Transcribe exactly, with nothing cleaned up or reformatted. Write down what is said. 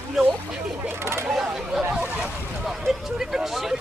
No. Two different shoes.